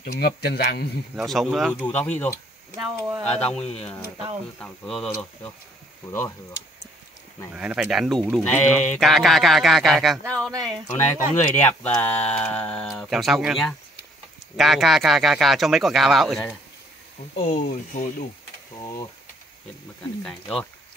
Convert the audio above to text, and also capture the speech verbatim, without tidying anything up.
Cho ngập chân răng. Rau sống nữa. Đủ, đủ, đủ gia vị rồi. Rau à, rau thì tàu. Tao rồi rồi rồi rồi. Đủ rồi, đủ rồi. Này. Đấy, nó phải đánh đủ đủ này, ca ca ca ca ca ca. Rau này. Hôm nay có người đẹp và chăm sóc nhá. Ca ca ca ca ca cho mấy quả cà vào. Ôi thôi đủ. Thôi, hết mất cả cái rồi.